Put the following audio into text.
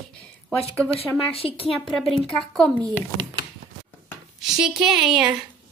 Eu acho que eu vou chamar a Chiquinha pra brincar comigo. Chiquinha!